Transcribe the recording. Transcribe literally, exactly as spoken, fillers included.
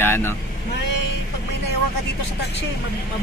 Ano? May, pag may naiwan ka dito sa taxi, mag-